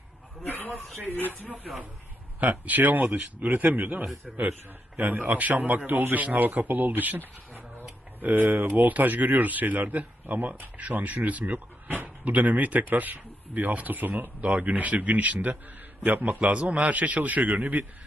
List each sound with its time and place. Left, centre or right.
0.4 s a sound: left
2.4 s a man's voice: right
4.3 s a man's voice: centre
4.9 s a man's voice: right
16.4 s a man's voice: right